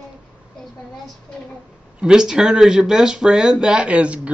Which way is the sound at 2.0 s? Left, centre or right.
Centre.